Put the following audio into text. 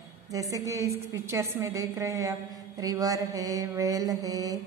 जैसे कि इस पिक्चर्स में देख रहे हैं आप, रिवर है, वेल है।